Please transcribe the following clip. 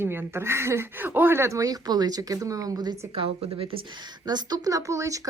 Дементор. Огляд моїх поличок. Я думаю, вам буде цікаво подивитись. Наступна поличка.